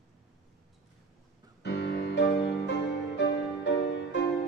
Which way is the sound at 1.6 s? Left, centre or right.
Left.